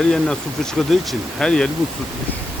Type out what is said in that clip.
Her yerinden su fışkırdığı için her yeri buz tutmuş.